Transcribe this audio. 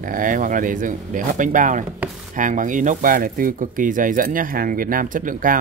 Đấy, hoặc là để hấp bánh bao này. Hàng bằng inox 304 cực kỳ dày dẫn nhá, hàng Việt Nam chất lượng cao.